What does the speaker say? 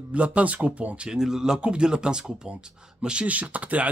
La pince coupante، يعني la coupe ديال la pince coupante، ماشي شي تقطيعه.